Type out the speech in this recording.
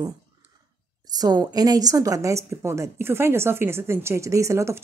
So, and I just want to advise people that if you find yourself in a certain church, there is a lot of